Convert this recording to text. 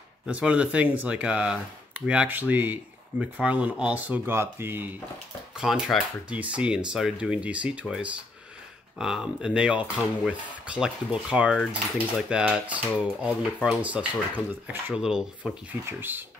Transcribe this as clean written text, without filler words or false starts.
That's one of the things, like, we actually, McFarlane also got the contract for DC and started doing DC toys. And they all come with collectible cards and things like that. So all the McFarlane stuff sort of comes with extra little funky features.